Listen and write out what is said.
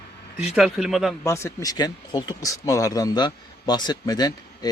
Dijital klimadan bahsetmişken koltuk ısıtmalardan da bahsetmeden